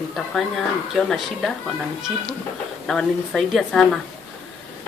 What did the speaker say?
Nitafanya nikiona shida wananijibu na wananisaidia sana.